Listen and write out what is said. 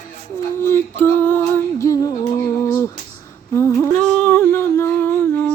Ikaw ang Ginoo. No, no, no, no.